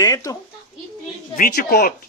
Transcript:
120 conto.